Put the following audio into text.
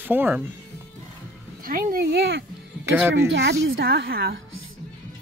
Form. Kinda, yeah. It's from Gabby's Dollhouse.